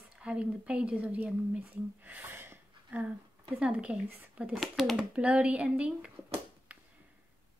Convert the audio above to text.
Having the pages of the end missing. That's not the case, but it's still a blurry ending.